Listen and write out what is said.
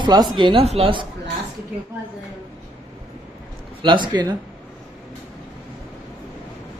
Flask घेना, flask. Flask घेवपा जाय. फ्लास्क घेना.